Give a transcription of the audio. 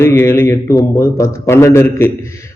7, 8, 9, 10, 12 இருக்குது.